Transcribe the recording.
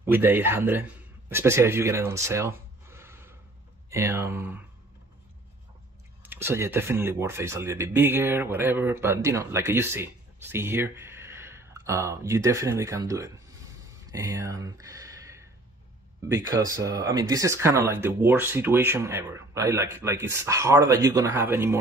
With the 800, especially if you get it on sale. So yeah, definitely worth it. It's a little bit bigger, whatever, but you know, like you see here, you definitely can do it. And because I mean, this is kind of like the worst situation ever, right? Like it's hard that you're gonna have any more.